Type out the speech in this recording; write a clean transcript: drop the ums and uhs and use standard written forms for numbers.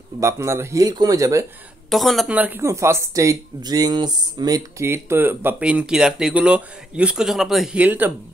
বা আপনার হিল কমে যাবে, তখন আপনার কি কোনো first aid, drinks, med kit বা পেইন কিলার এগুলো ইউজ করে যখন আপনার হিলটা